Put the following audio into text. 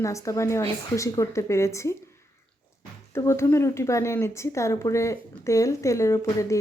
নাস্তা বানিয়ে অনেক খুশি করতে পেরেছি। তো প্রথমে রুটি বানিয়ে নিচ্ছি, তার উপরে তেল, তেলের উপরে দিয়ে।